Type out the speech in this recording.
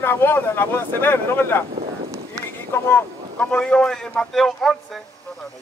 Una boda, en la boda se bebe, ¿no verdad? Y como digo en Mateo 11.